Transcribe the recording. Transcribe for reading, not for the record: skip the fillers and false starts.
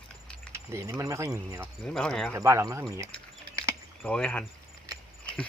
เดี๋ยวนี้มันไม่ค่อยมีเนาะ นี่ไม่ค่อยไง แต่บ้านเราไม่ค่อยมีอะ โตไม่ทัน